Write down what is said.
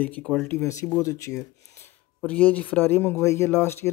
की क्वालिटी वैसी बहुत अच्छी है। और ये जी फ़रारी मंगवाई है लास्ट ईयर।